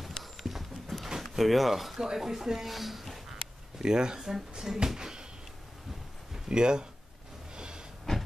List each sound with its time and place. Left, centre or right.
0.2 s a sound: centre
1.3 s speech: centre
2.0 s speech: centre
3.7 s speech: centre
6.3 s speech: right
7.5 s a sound: right
8.1 s hiss: centre